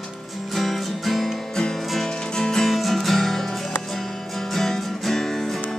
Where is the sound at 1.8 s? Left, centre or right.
Centre.